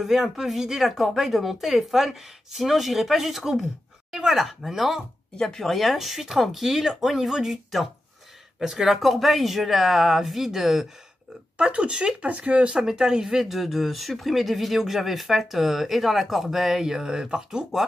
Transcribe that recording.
Je vais un peu vider la corbeille de mon téléphone, sinon j'irai pas jusqu'au bout. Et voilà, maintenant, il n'y a plus rien, je suis tranquille au niveau du temps. Parce que la corbeille, je la vide pas tout de suite, parce que ça m'est arrivé de supprimer des vidéos que j'avais faites et dans la corbeille, partout, quoi.